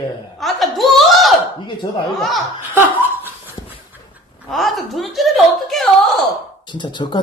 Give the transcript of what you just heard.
아까 눈! 이게 젖 아이가. 아, 저 눈을 찌르면 어떡해요? 진짜 젖.